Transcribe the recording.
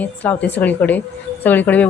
लावते सगळीकडे सगळीकडे.